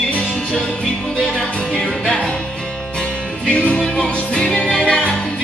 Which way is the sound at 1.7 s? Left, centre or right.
Centre.